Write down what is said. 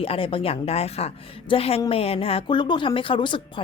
อะไรบางอย่างได้ค่ะ The Hangman นะคะคุณลูกดวงทำให้เขารู้สึกผ่อน